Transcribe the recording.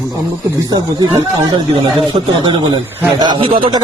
আমরা তো বিচারপতি কাউন্টার দিব না, যেটা সত্য কথাটা বলেন। আপনি কত টাকা?